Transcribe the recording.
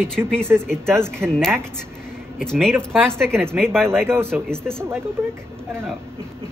Two pieces, it does connect. It's made of plastic and it's made by Lego, so is this a Lego brick? I don't know.